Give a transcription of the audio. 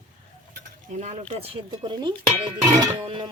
এখন আলুটা সেদ্ধ করে নিই। আর এদিকে আমি অন্য।